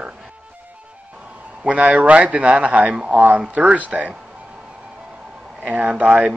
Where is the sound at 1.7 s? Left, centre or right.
Right.